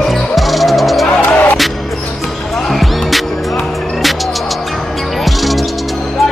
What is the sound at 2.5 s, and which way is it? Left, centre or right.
Music, centre.